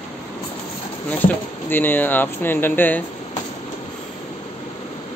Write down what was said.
Next దీని option ఏంటంటే.